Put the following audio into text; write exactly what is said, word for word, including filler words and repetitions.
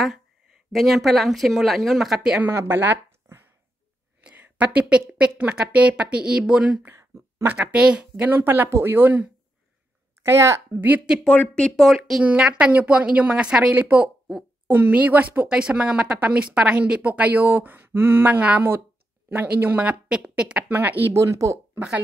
Ganyan pala ang simula niyon, makati ang mga balat. Pati pikpik makati, pati ibon makati. Ganun pala po yun. Kaya beautiful people, ingatan niyo po ang inyong mga sarili po. Umiwas po kayo sa mga matatamis para hindi po kayo mangamot ng inyong mga pikpik at mga ibon po. Baka